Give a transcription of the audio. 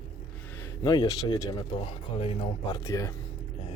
No i jeszcze jedziemy po kolejną partię.